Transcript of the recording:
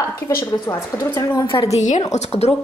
كيفاش بغيتوها، تقدروا تعملوهم فرديين وتقدروا.